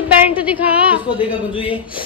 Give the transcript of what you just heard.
Pant दिखा। किसको देगा गुंजू ये?